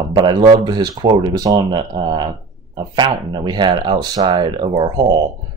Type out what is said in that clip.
But I loved his quote. It was on a fountain that we had outside of our hall.